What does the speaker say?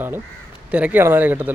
തിരക്കി നടന്നാലേ കിട്ടത്തുള്ളൂ.